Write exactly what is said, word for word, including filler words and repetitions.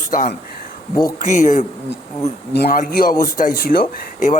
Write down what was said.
স্থান বক্রি মার্গী অবস্থায় ছিল, এবার।